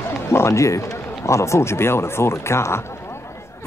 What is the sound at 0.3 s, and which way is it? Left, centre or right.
Speech, left.